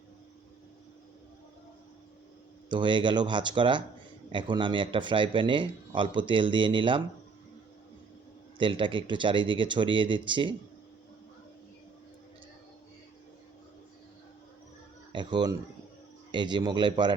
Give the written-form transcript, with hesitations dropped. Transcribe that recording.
তো হয়ে গেল ভাজ করা। এখন আমি একটা ফ্রাই প্যানে অল্প তেল দিয়ে নিলাম। তেলটাকে একটু চারিদিকে ছড়িয়ে দিচ্ছি। এখন এই যে মোগলাই।